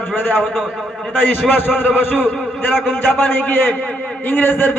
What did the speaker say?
জুড়ে দেওয়া হতো। নেতাজি সুভাষচন্দ্র বসু যেরকম জাপানে গিয়ে ইংরেজদের।